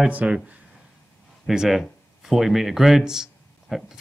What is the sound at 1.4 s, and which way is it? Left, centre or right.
Speech, centre.